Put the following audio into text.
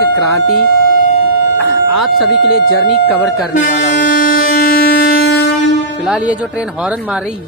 क्रांति आप सभी के लिए जर्नी कवर करने वाला हूँ। फिलहाल ये जो ट्रेन हॉर्न मार रही।